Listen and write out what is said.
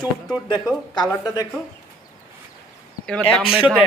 চোট টোট দেখো, কালারটা দেখো। এগুলো দাম।